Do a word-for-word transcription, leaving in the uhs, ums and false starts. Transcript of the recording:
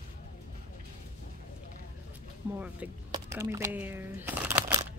More of the gummy bears.